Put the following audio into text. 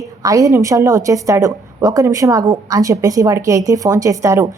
5 నిమిషాల్లో వచ్చేస్తాడు, ఒక నిమిషం ఆగు అని చెప్పేసి వాడికి అయితే ఫోన్ చేస్తారు.